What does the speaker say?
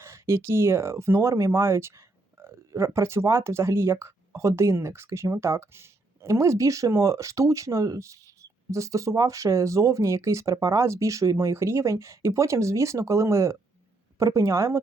які в нормі мають працювати взагалі як годинник, скажімо так. І ми збільшуємо штучно, застосувавши зовні якийсь препарат, збільшуємо їх рівень, і потім, звісно, коли ми припиняємо